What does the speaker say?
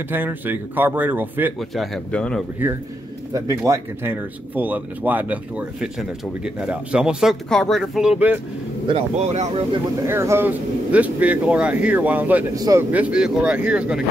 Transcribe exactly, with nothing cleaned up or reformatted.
Container so your carburetor will fit, which I have done over here. That big white container is full of it and it's wide enough to where it fits in there, so we'll be getting that out. So I'm gonna soak the carburetor for a little bit, then I'll blow it out real good with the air hose. This vehicle right here, while I'm letting it soak, this vehicle right here is gonna